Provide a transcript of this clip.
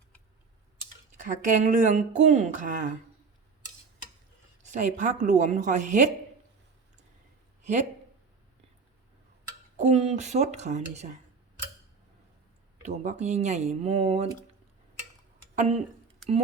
ค่ะ แกงเหลืองกุ้งค่ะ ใส่ผักรวมค่ะ เห็ด กุ้งสดค่ะ นี่จ้ะ ตัวบักใหญ่ๆ หม้อ อัน